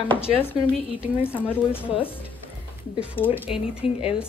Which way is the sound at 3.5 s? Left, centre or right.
Centre.